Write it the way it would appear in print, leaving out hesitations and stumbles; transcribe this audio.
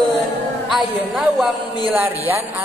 Ayeuna wang milarian.